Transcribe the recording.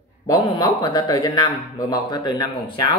41 mà ta trừ cho 5, 11 ta trừ 5 còn 6.